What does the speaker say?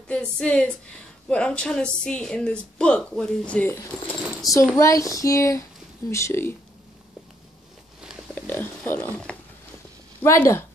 This is what I'm trying to see in this book. What is it? So right here, let me show you. Right there. Hold on. Right there.